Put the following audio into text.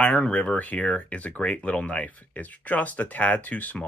Iron River here is a great little knife. It's just a tad too small.